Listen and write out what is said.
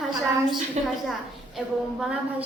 ভাষা, মিষ্টি ভাষা এবং বাংলা ভাষা।